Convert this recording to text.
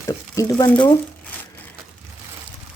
ಇದು ಬಂದು.